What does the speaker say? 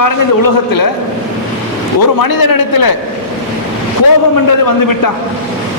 பாருங்க, இந்த உலகத்துல ஒரு மனிதனிடத்துல கோபம் என்றது வந்து விட்டா,